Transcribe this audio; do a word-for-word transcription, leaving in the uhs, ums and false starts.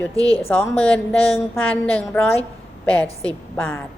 อยู่ที่ สองหมื่นหนึ่งพันหนึ่งร้อยแปดสิบ บาท